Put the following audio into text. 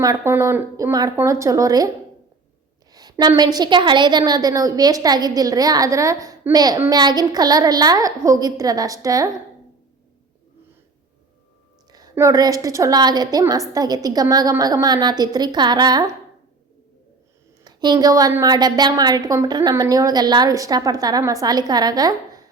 ಮಾಡ್ಕೊಳೋದು ಚಲೋ ರೀ. ನಮ್ಮ ಮೆಣ್ಸಿನ್ಕಾಯಿ ಹಳೇದನ್ನ ಅದೇನು ವೇಸ್ಟ್ ಆಗಿದ್ದಿಲ್ಲ ರೀ, ಆದ್ರೆ ಮ್ಯಾಗಿನ ಕಲರೆಲ್ಲ ಹೋಗಿತ್ತು ರೀ ಅದು ಅಷ್ಟೆ. ನೋಡ್ರಿ ಎಷ್ಟು ಚಲೋ ಆಗೈತಿ, ಮಸ್ತ್ ಆಗೈತಿ, ಘಮ ಘಮ ಘಮ ಅನ್ನತೈತ್ರಿ ಖಾರ. ಹಿಂಗೆ ಒಂದು ಡಬ್ಬ್ಯಾಗ ಮಾಡಿಟ್ಕೊಂಡ್ಬಿಟ್ರೆ ನಮ್ಮ ಮನೆಯೊಳಗೆ ಎಲ್ಲರೂ ಇಷ್ಟಪಡ್ತಾರೆ ಮಸಾಲೆ ಖಾರಾಗ.